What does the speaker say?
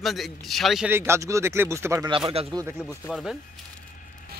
আপনার সারি সারি গাছগুলো দেখলে বুঝতে পারবেন, রাবার গাছগুলো দেখলে বুঝতে পারবেন।